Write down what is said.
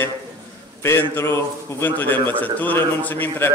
Pentru cuvântul de învățătură, mulțumim prea.